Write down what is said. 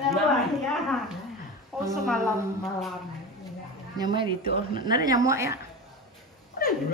Ya. Oh, semalam malam. Nyamai ditu. Nada nyamuk ya.